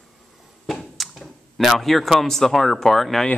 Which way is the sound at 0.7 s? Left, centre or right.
Centre.